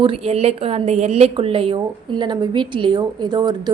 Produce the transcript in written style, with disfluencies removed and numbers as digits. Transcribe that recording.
ஊர் எல்லை, அந்த எல்லைக்குள்ளேயோ இல்லை நம்ம வீட்லேயோ ஏதோ ஒரு.